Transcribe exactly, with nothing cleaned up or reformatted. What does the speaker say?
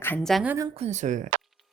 간장은 한 큰술.